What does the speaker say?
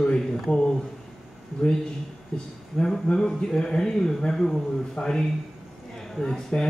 The whole ridge. Just remember, any of you remember when we were fighting the expansion?